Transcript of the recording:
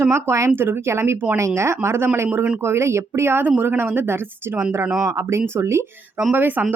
கோயம்புத்தூருக்கு கிளம்பி போனேங்க. மருதமலை முருகன் கோவிலை எப்படியாவது முருகனை வந்து தரிசிச்சுட்டு வந்துடணும் அப்படின்னு சொல்லி ரொம்பவே.